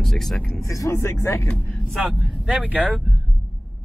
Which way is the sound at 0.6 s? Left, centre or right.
Left.